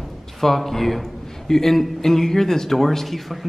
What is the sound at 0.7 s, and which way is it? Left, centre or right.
A man's voice, centre.